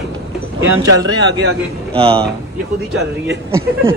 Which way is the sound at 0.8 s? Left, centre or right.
Right.